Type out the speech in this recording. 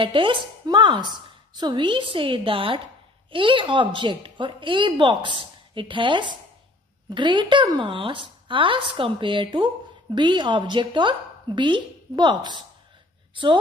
That is mass. So we say that A object or A box, it has greater mass as compared to B object or B box. So